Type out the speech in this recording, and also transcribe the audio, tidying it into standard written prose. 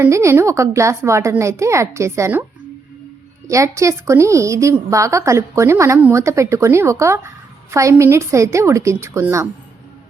అండి, నేను ఒక గ్లాస్ వాటర్ని అయితే యాడ్ చేశాను. యాడ్ చేసుకుని ఇది బాగా కలుపుకొని మనం మూత పెట్టుకొని ఒక 5 మినిట్స్ అయితే ఉడికించుకుందాం.